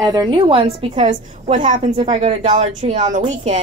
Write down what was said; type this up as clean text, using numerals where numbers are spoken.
Other new ones, because what happens if I go to Dollar Tree on the weekend?